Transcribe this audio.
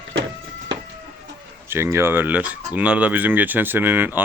Cengaverler. Bunlar da bizim geçen senenin.